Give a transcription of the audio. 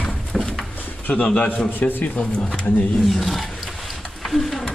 Що там далі? Взагалі світло немає? А ні, є.